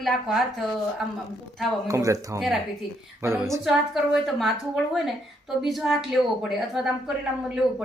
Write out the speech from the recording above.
એટલે આખો હાથ આમ આમ થવા માંડ્યો Complete થવા માંડ્યો. થેરાપીથી. અને ઊંચો હાથ કરવો હોય તો માથું વળવું હોય ને તો બીજો હાથ લેવો પડે અથવા તો આમ કરીને આમ લેવું પડે.